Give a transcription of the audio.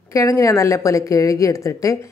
കിഴങ്ങ് ഞാൻ നല്ലപോലെ കഴുകിയെടുത്തിട്ട്